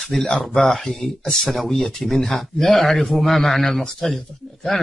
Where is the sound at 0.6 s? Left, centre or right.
Centre.